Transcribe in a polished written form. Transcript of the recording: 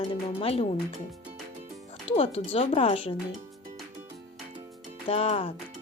Малюнки. Хто тут зображений? Так,